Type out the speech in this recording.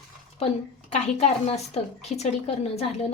पण काही कारणास्तव खिचडी करणं झालं.